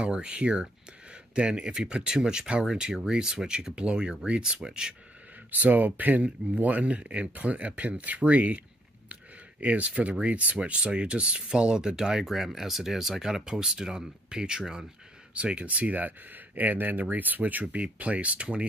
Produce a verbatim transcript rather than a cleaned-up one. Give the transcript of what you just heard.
Power here, then if you put too much power into your reed switch, you could blow your reed switch. So pin one and pin three is for the reed switch. So you just follow the diagram as it is. I got it posted on Patreon so you can see that. And then the reed switch would be placed twenty.